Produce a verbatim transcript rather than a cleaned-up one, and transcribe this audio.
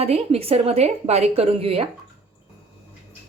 आधी मिक्सरमध्ये बारीक करून घेऊया.